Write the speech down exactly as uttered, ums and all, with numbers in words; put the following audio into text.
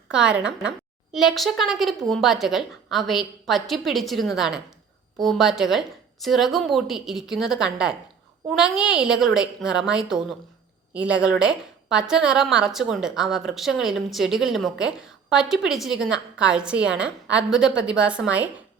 കാരണം ലക്ഷക്കണക്കിന് പൂമ്പാറ്റകൾ അവയിൽ പറ്റിപ്പിടിച്ചിരുന്നതാണ്. പൂമ്പാറ്റകൾ ചിറകും പൂട്ടി ഇരിക്കുന്നത് കണ്ടാൽ ഉണങ്ങിയ ഇലകളുടെ നിറമായി തോന്നും. ഇലകളുടെ പച്ച നിറം മറച്ചുകൊണ്ട് അവ വൃക്ഷങ്ങളിലും ചെടികളിലുമൊക്കെ പറ്റിപ്പിടിച്ചിരിക്കുന്ന കാഴ്ചയാണ് അത്ഭുത പ്രതിഭാസമായി.